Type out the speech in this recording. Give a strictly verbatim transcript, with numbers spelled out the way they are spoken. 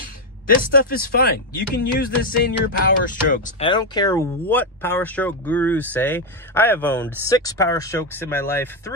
This stuff is fine. You can use this in your power strokes. I don't care what power stroke gurus say. I have owned six power strokes in my life, three.